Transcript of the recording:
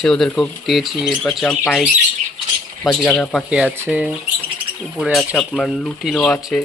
ওদেরকেও দিয়েছি। এরপর পাইক বাজিগার পাখি আছে, উপরে আছে আপনার লুটিনো আছে।